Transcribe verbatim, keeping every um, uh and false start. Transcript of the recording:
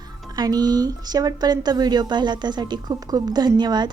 आणि शेवटपर्यंत व्हिडिओ पाहिला त्यासाठी खूप खूप धन्यवाद.